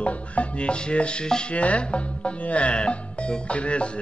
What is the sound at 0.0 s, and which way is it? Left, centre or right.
Music, left.